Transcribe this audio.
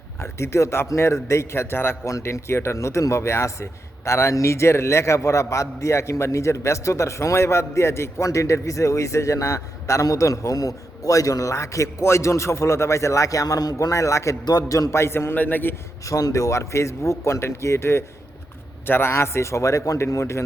আর দ্বিতীয়ত আপনার দেখা যারা কন্টেন্ট ক্রিয়েটার নতুনভাবে আছে, তারা নিজের লেখাপড়া বাদ দিয়া কিংবা নিজের ব্যস্ততার সময় বাদ দিয়া যে কন্টেন্টের পিছিয়ে হইছে যে না তার মতন হোমু, কয়জন লাখে কয়জন সফলতা পাইছে? লাখে আমার গোনায় লাখে 10 জন পাইছে মনে হয় নাকি সন্দেহ। আর Facebook content creator যারা আছে সবারই কন্টেন্ট মনিটাইজেশন।